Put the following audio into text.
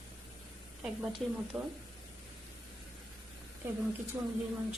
এক বাটির মতো, এবং কিছু মুরগির মাংস।